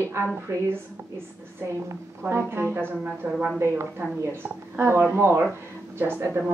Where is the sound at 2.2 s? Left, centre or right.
Right.